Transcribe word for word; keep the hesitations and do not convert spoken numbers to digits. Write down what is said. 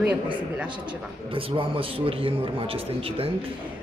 Nu e posibil așa ceva. Veți lua măsuri în urma acestui incident?